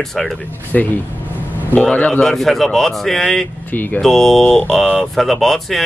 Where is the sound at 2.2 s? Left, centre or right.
Centre.